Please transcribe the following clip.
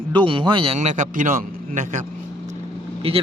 ดุ้งฮอยหยังนะครับ พี่น้องนะครับ